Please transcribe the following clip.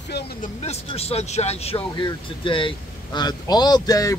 Filming the Mr. Sunshine Show here today. All day.